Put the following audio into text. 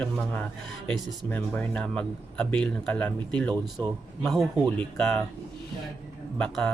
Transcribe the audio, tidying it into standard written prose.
Mga SS member na mag-avail ng calamity loan, so mahuhuli ka. Baka.